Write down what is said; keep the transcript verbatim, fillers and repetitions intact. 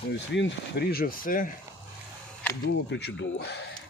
Ось він ріже все чудово причудово.